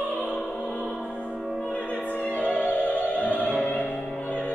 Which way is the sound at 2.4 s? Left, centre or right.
Left.